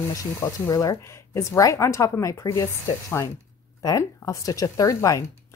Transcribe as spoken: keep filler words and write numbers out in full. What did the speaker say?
Machine quilting ruler is right on top of my previous stitch line. Then I'll stitch a third line.